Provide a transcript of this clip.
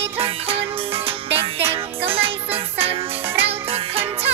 ทุกคน เด็กๆก็ไม่ซุกซนเราทุกคนชอบ